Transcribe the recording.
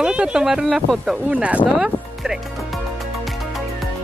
Vamos a tomar una foto. 1, 2, 3.